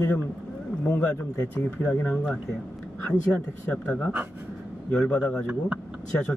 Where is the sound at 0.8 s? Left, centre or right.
Left.